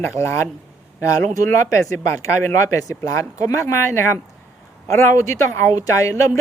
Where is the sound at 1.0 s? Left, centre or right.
Left.